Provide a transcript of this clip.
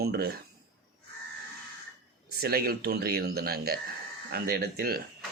3 சிலைகள் தோன்றியிருந்தன அங்கே. அந்த இடத்தில்.